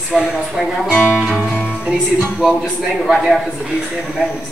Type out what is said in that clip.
One that I was playing around with. And he said, well, just name it right now because it needs to have a name.